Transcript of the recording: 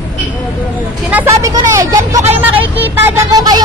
Sinasabi ko na eh, dyan ko kayo makikita, dyan ko kayo.